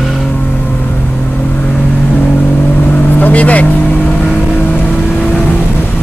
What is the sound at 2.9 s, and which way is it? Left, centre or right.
Vehicle, left.